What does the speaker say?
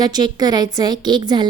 Check करायचं आहे cake झाला.